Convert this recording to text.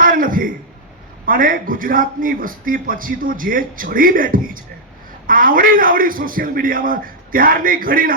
નથી. અને ગુજરાતની વસ્તી પછી તો જે ચડી બેઠી છે આવડી આવડી સોશિયલ મીડિયામાં, ત્યારની ઘડી.